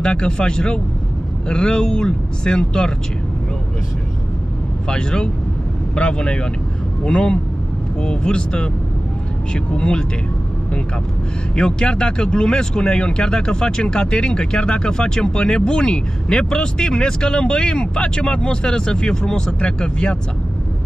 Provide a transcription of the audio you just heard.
Dacă faci rău, răul se întoarce. Rău găsești. Faci rău? Bravo, Nea Ioane. Un om cu o vârstă și cu multe în cap. Eu chiar dacă glumesc cu Nea Ion, chiar dacă facem caterincă, chiar dacă facem pe nebunii, ne prostim, ne scălămbăim, facem atmosferă să fie frumos, să treacă viața.